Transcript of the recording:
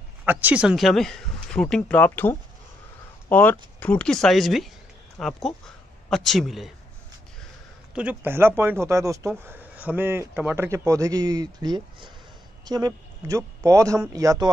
अच्छी संख्या में फ्रूटिंग प्राप्त हो और फ्रूट की साइज़ भी आपको अच्छी मिले। तो जो पहला पॉइंट होता है दोस्तों हमें टमाटर के पौधे के लिए कि हमें जो पौध हम या तो